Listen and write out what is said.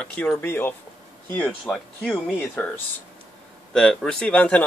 QRB of huge, like 2 meters. The receive antenna